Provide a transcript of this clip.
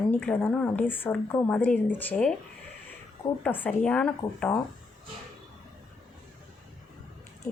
தண்ணிக்குள்ளே தானே அப்படியே சொர்க்கம் மாதிரி இருந்துச்சு. கூட்டம் சரியான கூட்டம்.